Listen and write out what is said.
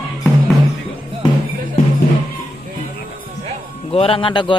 ఘోరంగా అంటే.